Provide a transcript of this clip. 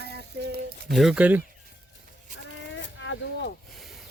એવું કર્યું. અરે, આ જુઓ.